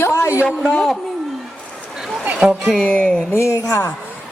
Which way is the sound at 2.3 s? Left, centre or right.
Centre.